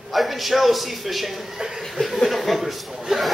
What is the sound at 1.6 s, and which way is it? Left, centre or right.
Chuckle, right.